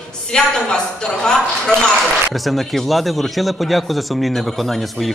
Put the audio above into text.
Святом вас, дорога громада! Представники влади вручили подяку за сумлінне виконання своїх